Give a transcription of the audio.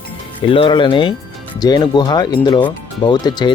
ఎల్లోరాలోని జైన గుహ. ఇందులో బౌద్ధ.